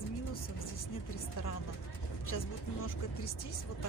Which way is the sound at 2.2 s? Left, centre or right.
Left.